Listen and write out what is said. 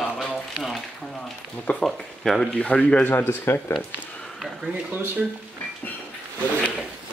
Well, no, we're not. What the fuck? Yeah, how do you guys not disconnect that? Yeah, bring it closer. What is it?